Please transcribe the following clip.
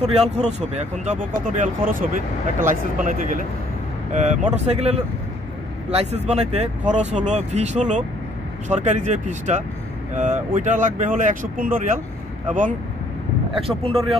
Real খরচ হবে। এখন যাব কত রিয়াল খরচ হবে একটা লাইসেন্স বানাইতে গেলে। মোটরসাইকেলের লাইসেন্স বানাইতে খরচ হলো, ফিস হলো সরকারি যে ফিসটা ওইটা লাগবে হলো 115 রিয়াল, এবং 115 রিয়াল।